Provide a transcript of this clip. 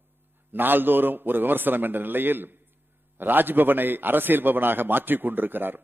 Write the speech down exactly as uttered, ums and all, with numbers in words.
நாள்தோறும் ஒரு விமர்சனம் என்ற நிலையில் ராஜ்பவனை அரசியல் பவனாக மாற்றிக் கொண்டிருக்கிறார்.